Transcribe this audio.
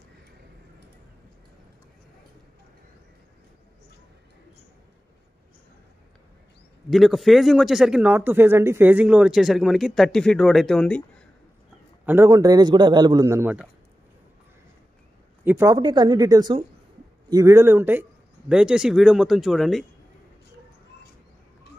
దీని యొక్క ఫేజింగ్ వచ్చేసరికి నార్త్ ఫేజ్ అండి. ఫేజింగ్లో వచ్చేసరికి మనకి 30 ఫీట్ రోడ్ అయితే ఉంది. Under ground drainage కూడా అవైలబుల్ ఉందన్నమాట. ఈ ప్రాపర్టీ యొక్క అన్ని డీటెయిల్స్ ఈ వీడియోలో ఉంటాయి. దయచేసి వీడియో మొత్తం చూడండి.